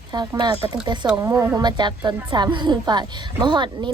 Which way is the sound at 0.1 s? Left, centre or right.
Centre.